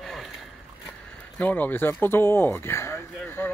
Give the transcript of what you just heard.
Ja då, vi ser på tåg.